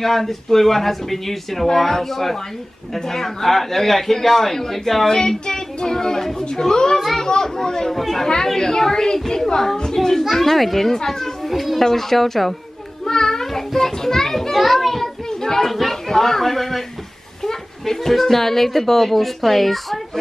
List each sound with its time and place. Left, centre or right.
0.0 s a child's voice: centre
5.0 s speech: centre
7.0 s children playing: centre
7.2 s a child's voice: left
7.9 s a child's voice: centre
8.5 s speech: centre
10.0 s a child's voice: centre
10.9 s a child's voice: centre
11.4 s a child's voice: centre
13.0 s children playing: centre
15.2 s a sound: centre
15.7 s a sound: centre
16.1 s a child's voice: centre